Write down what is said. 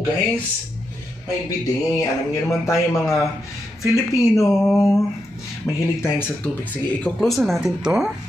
Guys, may bidet. Alam niyo naman tayo mga Filipino. Mahilig tayo sa tubig. Sige, i-close na natin to.